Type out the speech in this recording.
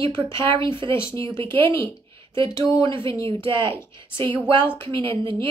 You're preparing for this new beginning, the dawn of a new day. So you're welcoming in the new.